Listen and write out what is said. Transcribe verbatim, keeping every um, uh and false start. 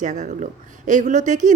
জায়গাগুলো। এইগুলোতে কি।